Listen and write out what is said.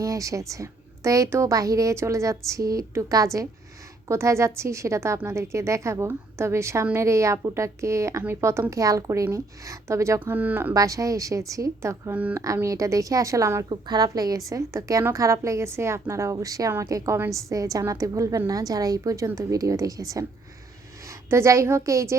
এসেছে। তো এই তো বাহিরে চলে যাচ্ছি একটু কাজে, কোথায় যাচ্ছি সেটা তো আপনাদেরকে দেখাবো। তবে সামনের এই আপুটাকে আমি প্রথম খেয়াল করিনি, তবে যখন বাসায় এসেছি তখন আমি এটা দেখে আসলে আমার খুব খারাপ লেগেছে। তো কেন খারাপ লেগেছে আপনারা অবশ্যই আমাকে কমেন্টসে জানাতে ভুলবেন না, যারা এই পর্যন্ত ভিডিও দেখেছেন। তো যাই হোক, এই যে।